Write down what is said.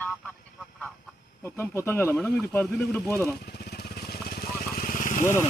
మొత్తం పొత్తంగల మేడం. ఇది పరిధిలో కూడా బోధన. బోధన.